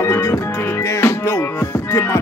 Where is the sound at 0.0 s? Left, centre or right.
Left.